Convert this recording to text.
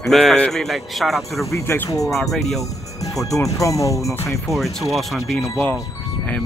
And Man. Especially like shout out to the Rejects Worldwide Radio for doing promo, you know what I'm saying, for it too, also, and being involved and